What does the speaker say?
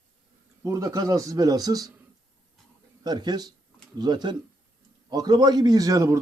Burada kazasız belasız herkes zaten akraba gibiyiz yani burada.